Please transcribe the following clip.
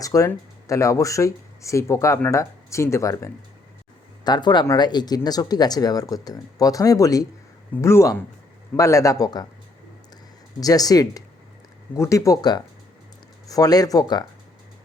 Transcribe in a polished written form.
করেন তাহলে অবশ্যই সেই পোকা আপনারা চিনতে পারবেন। তারপর আপনারা এই কীটনাশকটি গাছে ব্যবহার করতে পারেন। প্রথমে বলি ব্লুয়াম বা লেদা পোকা, জ্যাসিড, গুটি পোকা, ফলের পোকা।